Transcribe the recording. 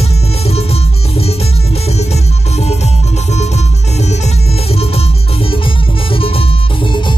(no speech)